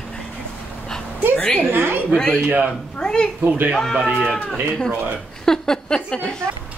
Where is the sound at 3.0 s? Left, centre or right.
Centre.